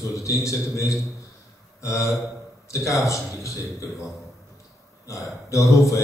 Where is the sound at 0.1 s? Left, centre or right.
Left.